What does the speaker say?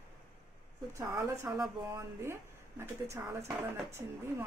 So చాలా చాలా బాగుంది, నాకైతే చాలా చాలా నచ్చింది.